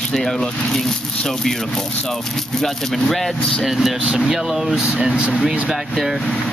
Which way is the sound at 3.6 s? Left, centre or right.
Centre.